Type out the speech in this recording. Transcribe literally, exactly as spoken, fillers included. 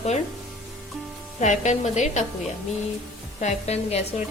आपण फ्राय पॅनमध्ये टाकूया. मी fry pan गॅसवर.